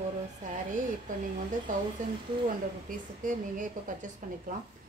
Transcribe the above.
ஒரு சாரீ இப்போ நீங்கள் வந்து 1200 ருபீஸுக்கு நீங்கள் இப்போ பர்ச்சேஸ் பண்ணிக்கலாம்.